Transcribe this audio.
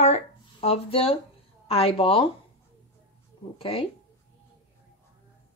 Part of the eyeball, okay.